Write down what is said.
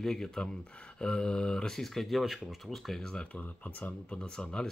Там российская девочка, может, русская, я не знаю, кто она по национальности.